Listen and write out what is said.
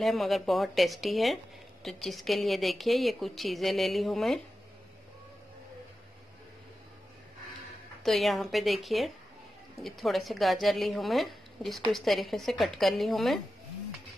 है मगर बहुत टेस्टी है। तो जिसके लिए देखिए ये कुछ चीज़ें ले ली हूँ मैं। तो यहाँ पे देखिए ये थोड़े से गाजर ली हूँ मैं, जिसको इस तरीके से कट कर ली हूँ मैं।